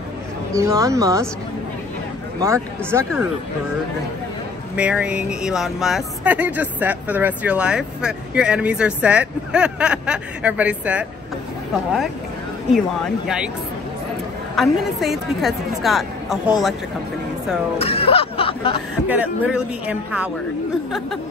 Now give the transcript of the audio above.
Elon Musk, Mark Zuckerberg. Marrying Elon Musk. You're just set for the rest of your life. Your enemies are set. Everybody's set. Fuck Elon, yikes. I'm gonna say it's because he's got a whole electric company, so I'm gonna literally be empowered.